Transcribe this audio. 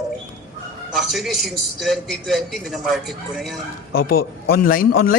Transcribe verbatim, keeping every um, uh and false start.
Actually, since twenty twenty, minamarket ko na yan. Opo, online? Online?